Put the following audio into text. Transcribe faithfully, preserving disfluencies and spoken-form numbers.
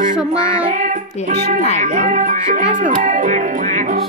什么？也是奶油。是那种。